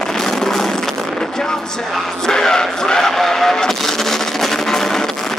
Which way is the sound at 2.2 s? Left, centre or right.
Centre.